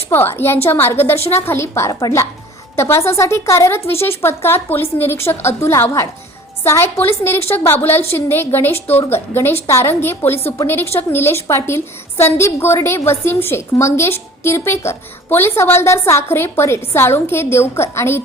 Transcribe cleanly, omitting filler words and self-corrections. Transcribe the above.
पवार यांच्या मार्गदर्शनाखाली पार पडला. तपासासाठी कार्यरत विशेष पथकात पोलीस निरीक्षक अतुल आव्हाड, सहाय्यक पोलीस निरीक्षक बाबूलाल शिंदे, गणेश तोरगर, गणेश तारंगे, पोलीस उपनिरीक्षक निलेश पाटील, संदीप गोरडे, वसीम शेख, मंगेश किरपेकर, पोलीस हवालदार साखरे, परीट, साळुंखे, देवकर आणि